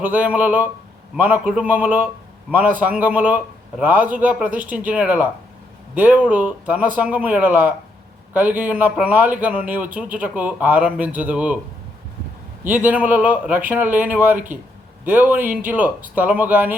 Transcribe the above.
హృదయములలో, మన కుటుంబములో, మన సంఘములో రాజుగా ప్రతిష్ఠించిన ఎడల దేవుడు తన సంఘము ఎడల కలిగి ఉన్న ప్రణాళికను నీవు చూచుటకు ఆరంభించుదువు. ఈ దినములలో రక్షణ లేని వారికి దేవుని ఇంటిలో స్థలము కానీ.